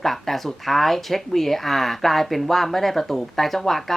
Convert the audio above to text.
กลับแต่สุดท้ายเช็ค VAR กลายเป็นว่าไม่ได้ประตู แต่จังหวะกา